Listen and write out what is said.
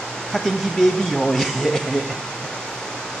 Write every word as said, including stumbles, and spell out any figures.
较紧去买米予伊。